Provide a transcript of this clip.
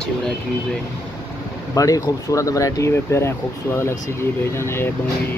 अच्छी वैरायटी है, बड़ी खूबसूरत वैरायटी है, पेरें खूबसूरत लगसी जी भाईजान। ये।